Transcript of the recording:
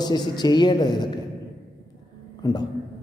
ചെയ്യേണ്ടത് ഏതൊക്കെ കണ്ടോ?